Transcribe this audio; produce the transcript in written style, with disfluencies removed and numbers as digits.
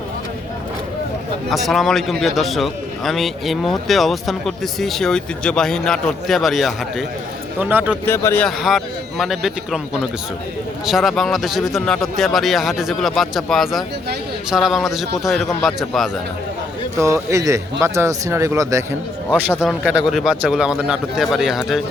আসসালামু আলাইকুম প্রিয় দর্শক, আমি এই মুহূর্তে অবস্থান করতেছি সে ঐতিহ্যবাহী নাটোর তেবাড়িয়া হাটে। তো নাটোর তেবাড়িয়া হাট মানে ব্যতিক্রম কোনো কিছু। সারা বাংলাদেশের ভিতর নাটোর তেবাড়িয়া হাটে যেগুলো বাচ্চা পাওয়া যায়, সারা বাংলাদেশে কোথাও এরকম বাচ্চা পাওয়া যায় না। তো এই যে বাচ্চা সিনারিগুলো দেখেন, অসাধারণ ক্যাটাগরির বাচ্চাগুলো আমাদের নাটোর তেবাড়িয়া হাটে।